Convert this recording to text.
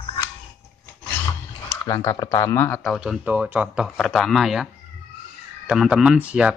Langkah pertama atau contoh pertama ya, teman-teman siap.